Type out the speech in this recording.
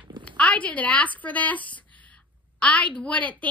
I didn't ask for this. I wouldn't think.